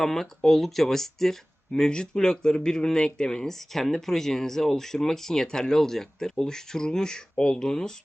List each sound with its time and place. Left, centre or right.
0.0 s speech: centre